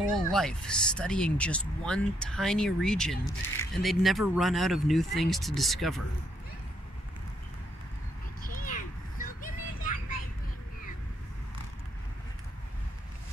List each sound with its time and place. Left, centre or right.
0.1 s speech: centre
8.4 s vehicle: left